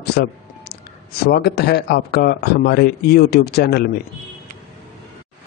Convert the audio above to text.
सब स्वागत है आपका हमारे YouTube channel में।